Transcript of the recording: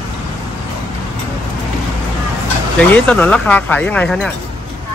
อย่างนี้สนนราคาขายยังไงคะเนี่ย?